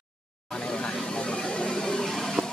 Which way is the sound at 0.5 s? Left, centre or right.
Left.